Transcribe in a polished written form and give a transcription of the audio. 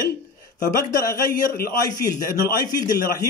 فبقدر أغير ال I field، لأنه ال I field اللي راح.